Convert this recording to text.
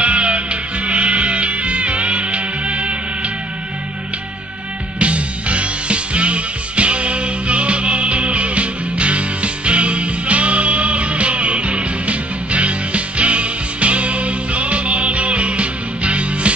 (no speech)